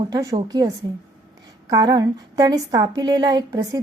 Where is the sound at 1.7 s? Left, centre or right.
Centre.